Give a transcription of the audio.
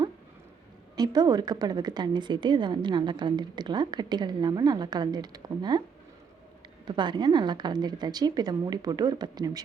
இப்போ ஒரு கப் அளவுக்கு தண்ணி சேர்த்து இதை வந்து நல்லா கலந்து எடுத்துக்கலாம். கட்டிகள் இல்லாமல் நல்லா கலந்து எடுத்துக்கோங்க. இப்போ பாருங்கள், நல்லா கலந்து எடுத்தாச்சு. இப்போ இதை மூடி போட்டு ஒரு 10 நிமிஷம்.